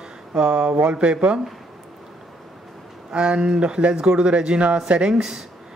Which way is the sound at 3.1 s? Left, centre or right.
Right.